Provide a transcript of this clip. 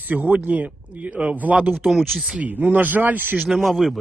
Сьогодні владу в тому числі. Ну, на жаль, ще ж нема виборів.